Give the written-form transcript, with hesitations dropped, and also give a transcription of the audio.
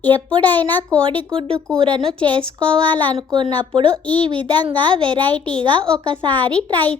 ఎప్పుడైనా కోడిగుడ్డు కూరను చేసుకోవాలనుకున్నప్పుడు ఈ విధంగా వెరైటీగా ఒకసారి ట్రై.